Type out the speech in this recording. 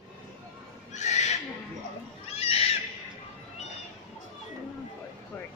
Court.